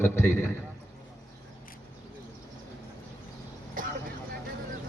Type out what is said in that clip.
થઈ જાય.